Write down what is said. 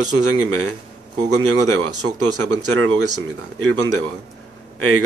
선생님의 고급 영어 대화 속도 세 번째를 보겠습니다. 1번 대화. A가